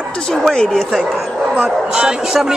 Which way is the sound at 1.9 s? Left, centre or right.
Centre.